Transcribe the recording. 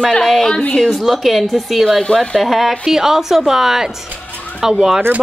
My legs, who's looking to see like what the heck. He also bought a water